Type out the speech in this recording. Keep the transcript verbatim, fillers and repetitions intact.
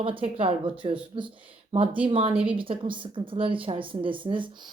Ama tekrar batıyorsunuz. Maddi manevi bir takım sıkıntılar içerisindesiniz.